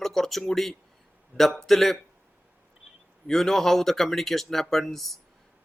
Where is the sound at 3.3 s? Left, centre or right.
Centre.